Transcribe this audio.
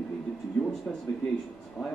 Painted to your specifications. I